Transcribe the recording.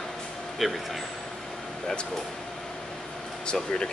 Everything. That's cool. So if you're to